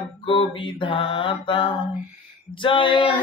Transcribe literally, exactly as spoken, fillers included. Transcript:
বিধাতা। জয়।